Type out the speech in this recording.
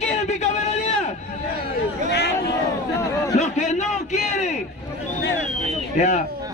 ¿Quieren bicameralidad? Los que no quieren. Ya.